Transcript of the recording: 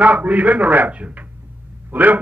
Not believe in the rapture. So therefore,